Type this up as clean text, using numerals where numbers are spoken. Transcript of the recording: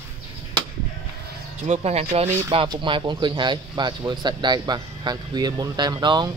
ជាមួយផ្នែកខាងក្រោយនេះបាទពុកម៉ែបងប្អូនឃើញហើយបាទជាមួយសាច់ដែកបាទខាងទ្វារមុនតែម្ដង។